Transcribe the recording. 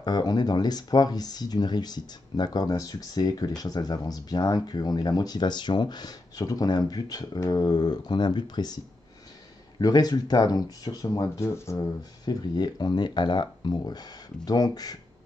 On est dans l'espoir ici d'une réussite, d'accord, d'un succès, que les choses elles avancent bien, qu'on ait la motivation, surtout qu'on ait un but précis. Le résultat, donc sur ce mois de février, on est à l'amoureux. Donc,